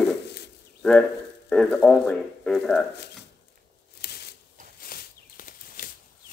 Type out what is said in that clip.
This is only a test.